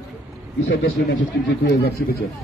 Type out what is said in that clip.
I serdecznie wam wszystkim dziękuję za przybycie.